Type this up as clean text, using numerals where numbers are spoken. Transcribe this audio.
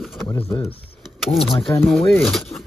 What is this? Oh my God, no way.